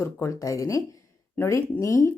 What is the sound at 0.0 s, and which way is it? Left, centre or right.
A woman's voice, left.